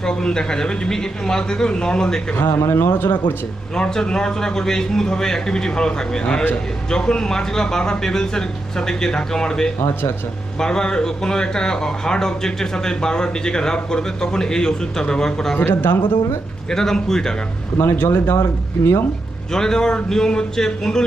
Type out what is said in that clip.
Problem দেখা যাবে। যদি একটু মাছ দেখতে নর্মাল দেখতে পাচ্ছেন। হ্যাঁ, মানে নড়াচড়া করছে। নড়াচড়া করবে, স্মুথ হবে, অ্যাক্টিভিটি ভালো থাকবে। আর যখন মাছগুলো বারবার পেবেলসের সাথে গিয়ে ধাক্কা মারবে, আচ্ছা আচ্ছা, বারবার কোনো একটা হার্ড অবজেক্টের সাথে বারবার নিজেকে রাব করবে, তখন এই ওষুধটা ব্যবহার করা হয়। এটার দাম কত পড়বে? এটার দাম 20 টাকা। মানে জলে দেওয়ার নিয়ম? জলে দেওয়ার নিয়ম হচ্ছে 15।